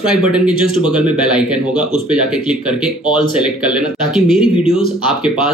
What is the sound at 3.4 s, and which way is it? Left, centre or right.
Speech, centre.